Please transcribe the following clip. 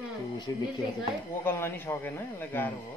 त्यो उसै देखिरहेको छ। ओकल्न नि सकेन, यसलाई गाह्रो भयो।